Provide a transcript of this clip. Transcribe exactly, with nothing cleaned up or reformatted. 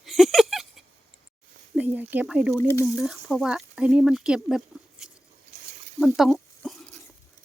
เดี๋ยวยายเก็บให้ดูนิดนึงเด้อเพราะว่าไอ้นี่มันเก็บแบบ มันต้อง